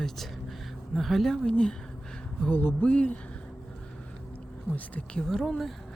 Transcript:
На галявині голуби, ось такі ворони.